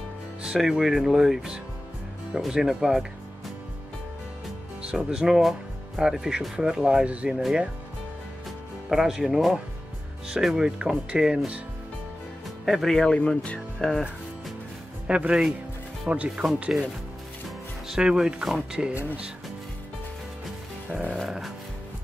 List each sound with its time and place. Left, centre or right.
0.4 s speech: centre
4.8 s speech: centre
8.9 s speech: centre
12.6 s speech: centre
15.0 s speech: centre
17.8 s speech: centre
20.9 s speech: centre
21.2 s speech: centre